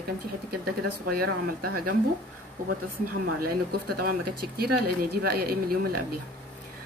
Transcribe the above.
كان في حتة كبده كده صغيرة عملتها جنبه، وبطاطس محمرة، لأن الكفتة طبعا ما كانتش كتيرة لأن دي باقية إيه من اليوم اللي قبليها.